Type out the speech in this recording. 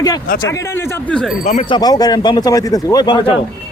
আচ্ছা। আগে ডানে চাপতেছে। বামে চাপাও গাড়ি, আমি বামে চাপাই দিতেছি, ওই বামে চাপাও।